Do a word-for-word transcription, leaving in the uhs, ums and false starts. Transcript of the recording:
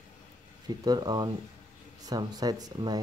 Feature on some sites may.